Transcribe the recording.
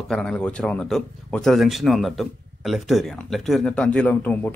ആൾക്കാരാണെങ്കിൽ ഓച്ചിറ വന്നിട്ട് ഓച്ചിറ ജംഗ്ഷനിൽ വന്നിട്ട് ലെഫ്റ്റ് തിരിയണം. ലെഫ്റ്റ് തിരിഞ്ഞിട്ട് 5 കിലോമീറ്റർ മുമ്പോട്ട്.